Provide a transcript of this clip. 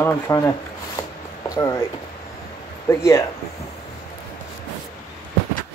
I'm trying to... Alright. But yeah.